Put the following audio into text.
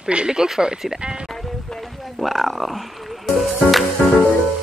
Really looking forward to that. Wow.